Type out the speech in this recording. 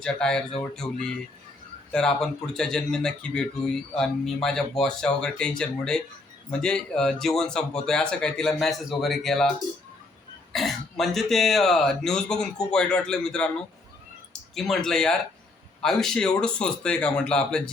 टायरजवळ ठेवली तर आपण पुढच्या जन्मी नक्की भेटू आणि मी माझ्या बॉसच्या वगैरे टेन्शनमुळे म्हणजे जीवन संपवतोय, असं काही तिला मेसेज वगैरे केला. म्हणजे ते न्यूज बघून खूप वाईट वाटलं मित्रांनो, की म्हटलं यार, आयुष्य एवढं स्वस्त आहे का म्हटलं आपलं.